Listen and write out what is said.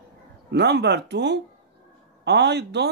Number 2، I don't.